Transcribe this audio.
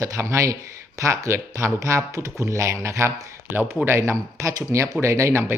จะทำให้พระเกิดพานุภาพพุทธคุณแรงนะครับ แล้วผู้ใดนำพระชุดนี้ผู้ใดได้นำไป